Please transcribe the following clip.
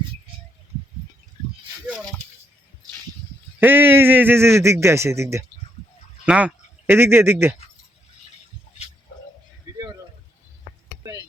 এই যে এই যে, এই যে, দিক দিয়ে আসে, এদিক দিয়ে না, এদিক দিয়ে, এদিক দিয়ে।